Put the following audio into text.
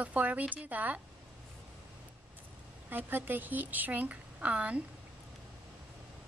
Before we do that, I put the heat shrink on.